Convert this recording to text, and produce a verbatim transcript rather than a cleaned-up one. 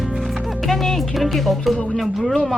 캔이 기름기가 없어서 그냥 물로만.